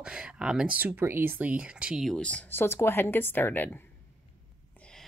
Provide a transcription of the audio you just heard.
and super easily to use. So let's go ahead and get started.